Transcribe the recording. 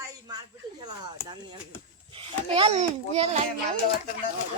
মারপিট খেলা হয় জানি আমি। মারলে পারতাম না।